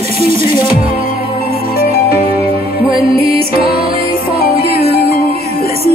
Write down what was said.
Listen to your heart when he's calling for you. Listen.